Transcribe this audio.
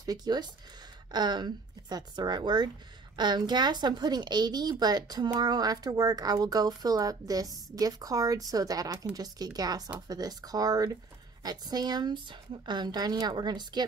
Conspicuous, if that's the right word. Gas, I'm putting 80, but tomorrow after work I will go fill up this gift card so that I can just get gas off of this card at Sam's. Dining out, we're going to skip.